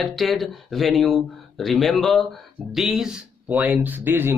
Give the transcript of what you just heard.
When you remember these points, these